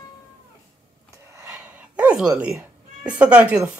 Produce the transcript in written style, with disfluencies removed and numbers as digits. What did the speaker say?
There's Lily. We still got to do the